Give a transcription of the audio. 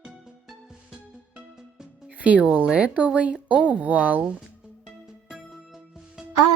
Фіолетовий овал.